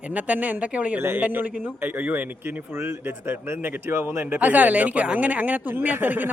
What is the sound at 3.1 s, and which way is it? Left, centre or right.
Speech, right.